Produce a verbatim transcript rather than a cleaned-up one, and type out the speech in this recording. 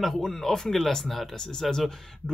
nach unten offen gelassen hat. Das ist also